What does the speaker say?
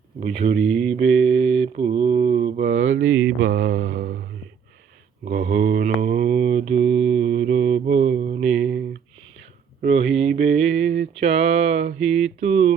ঝরিবে পূবালি বায় গহন দূর বনে, রহিবে চাহি।